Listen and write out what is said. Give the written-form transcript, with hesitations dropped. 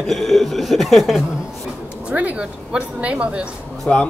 It's really good. What is the name of it? Plum.